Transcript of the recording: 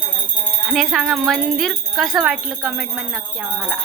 आणि हे सांगा, मंदिर कसं वाटलं कमेंटमध्ये नक्की आम्हाला.